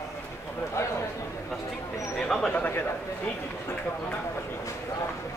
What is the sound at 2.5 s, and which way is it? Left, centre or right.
Speech, left.